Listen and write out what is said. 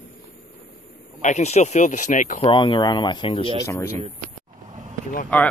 I can still feel the snake crawling around on my fingers for some reason. All right,